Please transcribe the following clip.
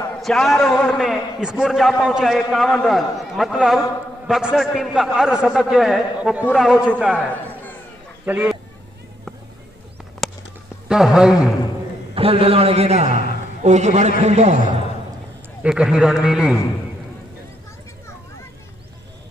4 over में score जा पहुंचा 51 रन, मतलब बक्सर टीम का अर्धशतक जो है वो पूरा हो चुका है। चलिए तो हई खेल दिल गेना ओई जे बड़े खेल दो एक ही रन मिली।